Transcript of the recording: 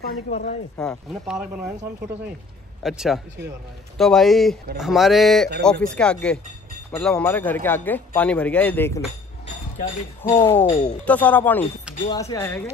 पानी क्यों भर रहा है? हाँ। हमने पार्क बनवाया ना सामने छोटा सा ही। अच्छा। इसके लिए भर रहा है। तो भाई हमारे ऑफिस के आगे, मतलब हमारे घर के आगे पानी भर गया, ये देख लो। क्या देख? हो तो सारा पानी गोवा से आया है।